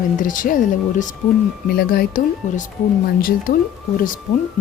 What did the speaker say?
வெந்துருச்சு. அதில் 1 ஸ்பூன் மிளகாய்த்தூள், 1 ஸ்பூன் மஞ்சள் தூள், 1 ஸ்பூன்.